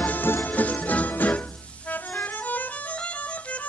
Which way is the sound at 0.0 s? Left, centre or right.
Left.